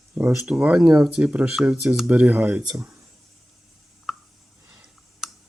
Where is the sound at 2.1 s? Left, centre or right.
Right.